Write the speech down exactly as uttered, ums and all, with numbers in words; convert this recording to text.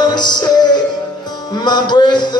Take my breath.